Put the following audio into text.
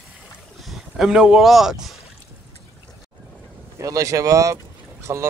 منورات. يلا شباب خلص.